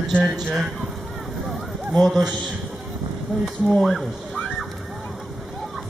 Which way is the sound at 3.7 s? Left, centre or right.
Centre.